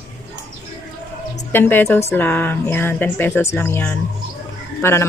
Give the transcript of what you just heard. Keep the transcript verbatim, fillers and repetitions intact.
ten pesos lang. Yan, ten pesos lang yan. Para naman